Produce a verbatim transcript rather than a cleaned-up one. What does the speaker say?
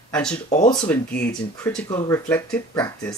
and should also engage in critical reflective practice.